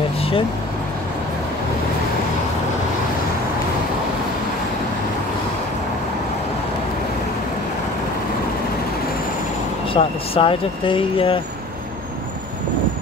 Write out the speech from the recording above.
It's like the side of the